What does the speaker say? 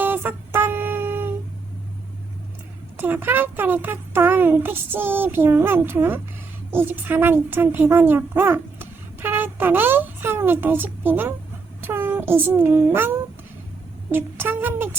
썼던, 제가 8월달에 탔던 택시 비용은 총 24만 2,100원이었고요. 8월달에 사용했던 식비는 총 26만 6,300.